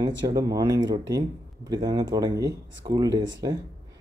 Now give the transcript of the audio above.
தங்கச்சியோட morning routine இப்படி தாங்க தொடங்கி ஸ்கூல் டேஸில்.